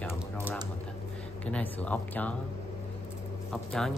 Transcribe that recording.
Chợ mua rau răm mà ta. Cái này sữa ốc chó. Ốc chó.